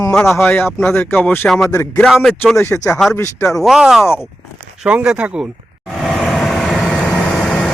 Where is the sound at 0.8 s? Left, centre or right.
Left.